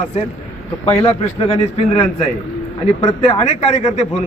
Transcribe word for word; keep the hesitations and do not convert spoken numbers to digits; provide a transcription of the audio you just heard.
असेल तर पहिला प्रश्न गणेश पिंजऱ्यांचा आहे आणि प्रत्येक अनेक कार्यकर्ते फोन.